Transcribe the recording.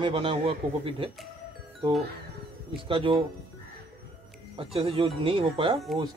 में बना हुआ कोकोपीट है, तो इसका जो अच्छे से जो नहीं हो पाया वो।